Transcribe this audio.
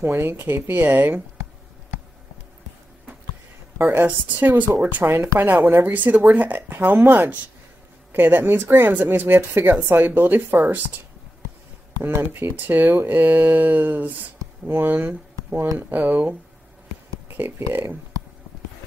20 kPa. Our S2 is what we're trying to find out. Whenever you see the word how much, okay, that means grams. That means we have to figure out the solubility first. And then P2 is 110 kPa.